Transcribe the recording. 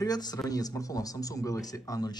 Привет, сравнение смартфонов Samsung Galaxy A04.